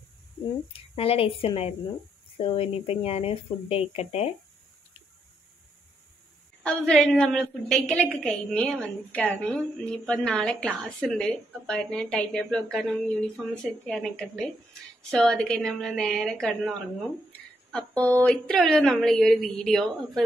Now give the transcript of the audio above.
നല്ല ടേസ്റ്റ് ഉണ്ടായിരുന്നു. സോ ഇനിയിപ്പം ഞാൻ ഫുഡ് കഴിക്കട്ടെ. അപ്പോൾ ഫ്രണ്ട്സ്, നമ്മൾ ഫുഡ് കഴിക്കലൊക്കെ കഴിഞ്ഞ് വന്നിക്കാണ്. ഇനിയിപ്പം നാളെ ക്ലാസ് ഉണ്ട്. അപ്പോൾ അതിന് ടൈം ടേബിൾ വെക്കാനും യൂണിഫോം സെറ്റ് ചെയ്യാനൊക്കെ ഉണ്ട്. സോ അത് കഴിഞ്ഞ് നമ്മൾ നേരെ കിടന്നുറങ്ങും. അപ്പോൾ ഇത്രയേ ഉള്ളൂ നമ്മൾ ഈ ഒരു വീഡിയോ. അപ്പോൾ.